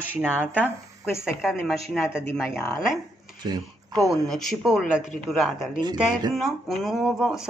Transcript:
Macinata, questa è carne macinata di maiale, Sì. con cipolla triturata all'interno, un uovo,